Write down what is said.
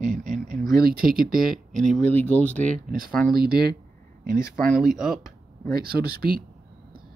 and really take it there, and it really goes there, and it's finally there, and it's finally up, right, so to speak.